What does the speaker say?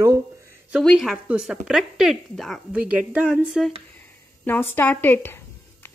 So we have to subtract it, we get the answer. Now start it.